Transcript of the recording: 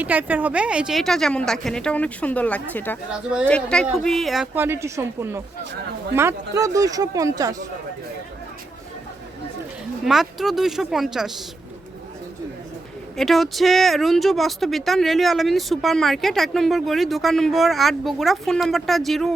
টাইপের হবে। এই যে এটা যেমন দেখেন, এটা অনেক সুন্দর লাগছে। এটা চেকটাই খুবই কোয়ালিটি সম্পূর্ণ। মাত্র 250, মাত্র 250। এটা হচ্ছে রঞ্জু বস্ত্রবিতান, রেলওয়ে আলামিন সুপার মার্কেট, 1 নম্বর গলি, দোকান নম্বর 8, বগুড়া। ফোন নম্বরটা 0।